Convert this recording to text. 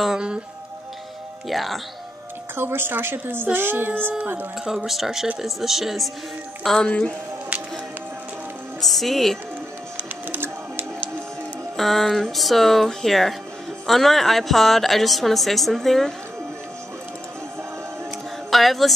Yeah. Cobra Starship is the shiz, by the way. Cobra Starship is the shiz. Let's see. So here. On my iPod, I just want to say something. I have listened